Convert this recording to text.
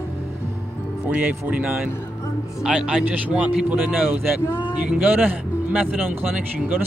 48, 49. I just want people to know that you can go to methadone clinics, you can go to